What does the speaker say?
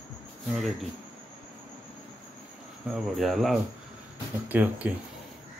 Ready. ବଢ଼ିଆ ହେଲା ଆଉ। Okay, okay.